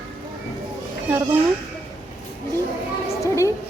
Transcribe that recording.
എവിടെ പോണു? സ്റ്റഡി.